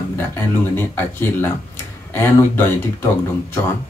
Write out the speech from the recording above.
Dok en lwonge ni Acilla. En odonyo i TikTok dong con.